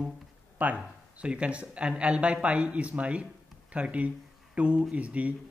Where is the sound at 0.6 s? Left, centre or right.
Right.